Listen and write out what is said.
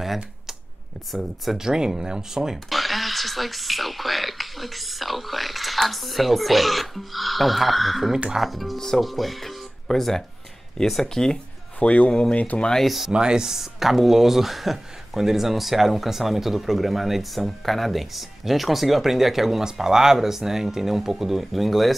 Man. It's a dream, né? Um sonho. And it's just like so quick, like so quick. It's absolutely insane. So Quick. Tão rápido, foi muito rápido. So quick. Pois é. E esse aqui foi o momento mais, mais cabuloso quando eles anunciaram o cancelamento do programa na edição canadense. A gente conseguiu aprender aqui algumas palavras, né? Entender um pouco do inglês.